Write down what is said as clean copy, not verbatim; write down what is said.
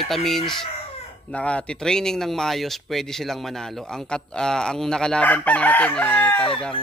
Vitamins, nakati-training ng maayos, pwede silang manalo. Ang nakalaban pa natin eh talagang